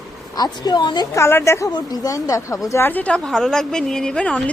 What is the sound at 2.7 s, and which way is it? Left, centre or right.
Speech, left.